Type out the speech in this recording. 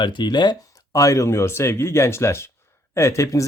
İşaretiyle ayrılmıyor sevgili gençler. Evet, hepinize.